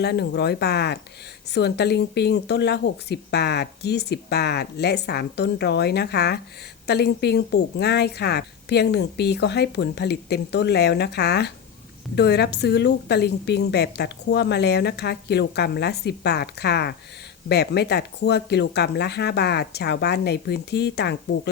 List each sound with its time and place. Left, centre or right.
0.0 s speech: left